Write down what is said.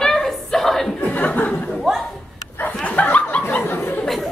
Nervous son. What?